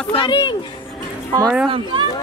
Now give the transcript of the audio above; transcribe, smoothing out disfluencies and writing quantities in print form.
Wedding. Mario?